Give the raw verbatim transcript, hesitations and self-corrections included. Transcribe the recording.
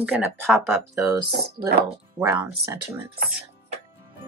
I'm gonna pop up those little round sentiments.